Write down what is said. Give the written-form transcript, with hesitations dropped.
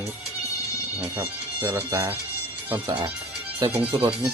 นะครับ เพื่อรักษาความสะอาด ใส่ผงชูรสนิด